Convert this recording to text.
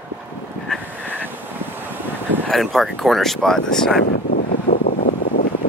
I didn't park a corner spot this time.